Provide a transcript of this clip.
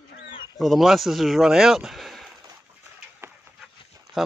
Well, the molasses has run out.